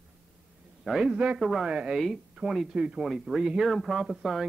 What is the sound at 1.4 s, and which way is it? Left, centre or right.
Speech, centre.